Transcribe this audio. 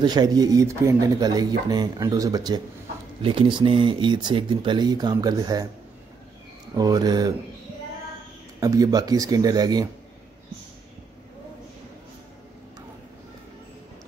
तो शायद ये ईद पे अंडे निकालेगी अपने अंडों से बच्चे, लेकिन इसने ईद से एक दिन पहले ही काम कर दिखाया और अब ये बाकी इसके अंडे रह गए।